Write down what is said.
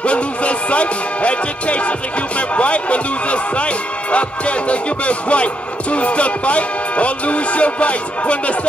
We're losing sight. Education's a human right. We're losing sight of the human right. Choose to fight or lose your rights. When the